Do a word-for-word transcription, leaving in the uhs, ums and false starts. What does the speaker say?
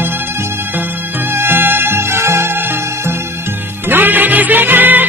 Nombre que es legal.